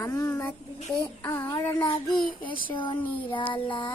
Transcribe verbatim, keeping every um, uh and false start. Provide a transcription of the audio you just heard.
মোহাম্মদ আর নবী এসো নিরালা।